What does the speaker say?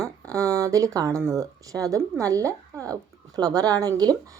അതിൽ കാണുന്നത്. പക്ഷെ അതും നല്ല ഫ്ലവറാണെങ്കിലും.